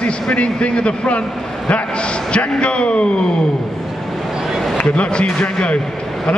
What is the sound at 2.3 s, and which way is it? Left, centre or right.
Speech, left.